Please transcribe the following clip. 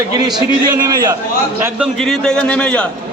গিরি সিঁড়ি দিয়ে নেমে যা, একদম গিরি থেকে নেমে যা।